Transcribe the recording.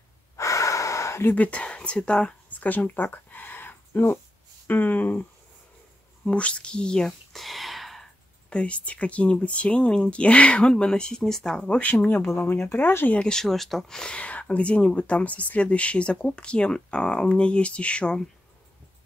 Любит цвета, скажем так, ну, мужские. То есть какие-нибудь сиреневенькие он бы носить не стал. В общем, не было у меня пряжи. Я решила, что где-нибудь там со следующей закупки у меня есть еще.